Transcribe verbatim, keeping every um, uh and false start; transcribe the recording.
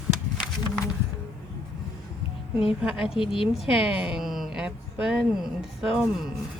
นี่พระอาทิตย์ยิ้มแฉ่ง แอปเปิ้ลส้ม